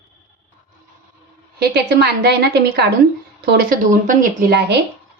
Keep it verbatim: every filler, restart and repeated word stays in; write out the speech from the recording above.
हे त्याचं मांदा आहे ना, ते मी काढून थोडंसं धुवून पण घेतलेलं आहे.